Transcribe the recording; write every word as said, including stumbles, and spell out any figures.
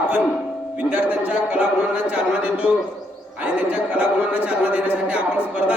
आपण विद्यार्थ्यांच्या कलागुणांना चालना देतो आणि त्यांच्या कलागुणांना चालना देण्यासाठी आपण स्पर्धा.